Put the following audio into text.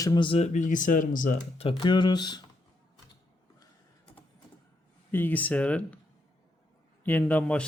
Bilgisayarımıza takıyoruz. Bilgisayarın yeniden baş.